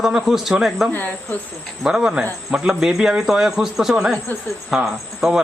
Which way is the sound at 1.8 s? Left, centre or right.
Centre.